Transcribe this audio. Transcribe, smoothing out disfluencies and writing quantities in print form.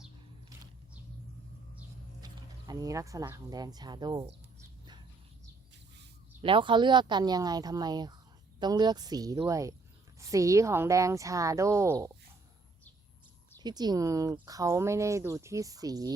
อันนี้ลักษณะของแดงชาโด แล้วเขาเลือกกันยังไงทำไมต้องเลือกสีด้วย สีของแดงชาโด ที่จริงเขาไม่ได้ดูที่สี